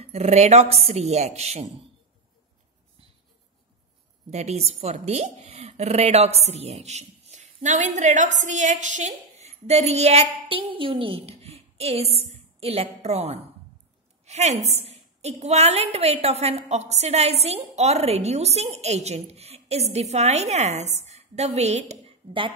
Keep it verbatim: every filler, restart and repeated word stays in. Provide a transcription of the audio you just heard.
Redox reaction. That is for the redox reaction. Now in redox reaction, the reacting unit is electron. Hence, equivalent weight of an oxidizing or reducing agent is defined as the weight that